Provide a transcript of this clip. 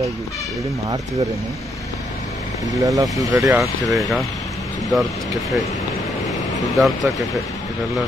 Ready ಮಾಡ್ತಿದ್ದಾರೆ ಇನ್ನು. ಇಲ್ಲೆಲ್ಲ ಫುಲ್ ರೆಡಿ ಆಗ್ತಿದೆ ಈಗ. ಸಿದ್ಧಾರ್ಥ ಕೆಫೆ ಇದೆಲ್ಲ.